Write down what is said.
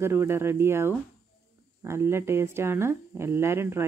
ഇവിടെ റെഡിയാവും. നല്ല ടേസ്റ്റാണ്. എല്ലാവരും ട്രൈ.